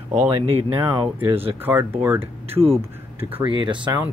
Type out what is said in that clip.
All I need now is a cardboard tube to create a sound.